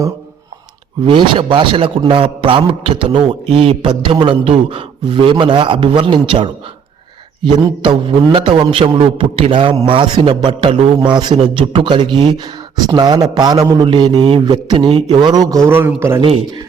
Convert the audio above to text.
వేష భాషలకున్న ప్రాముఖ్యతను ఈ పద్యమునందు వేమన అభివర్ణించాడు. ఎంత ఉన్నత వంశంలో పుట్టినా మాసిన బట్టలు, మాసిన జుట్టు కలిగి స్నానపానములు లేని వ్యక్తిని ఎవరూ గౌరవింపరని.